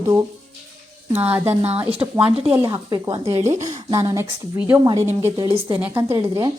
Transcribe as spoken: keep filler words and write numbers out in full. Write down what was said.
ಅದನ್ನು ಎಷ್ಟು ಕ್ವಾಂಟಿಟಿಯಲ್ಲಿ ಹಾಕಬೇಕು ಅಂತ ಹೇಳಿ ನಾನು ನೆಕ್ಸ್ಟ್ ವೀಡಿಯೋ ಮಾಡಿ ನಿಮಗೆ ತಿಳಿಸ್ತೇನೆ. ಯಾಕಂತ ಹೇಳಿದರೆ.